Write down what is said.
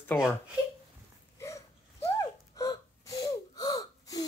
Thor.